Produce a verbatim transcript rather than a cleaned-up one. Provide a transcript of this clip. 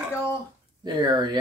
Go. There you.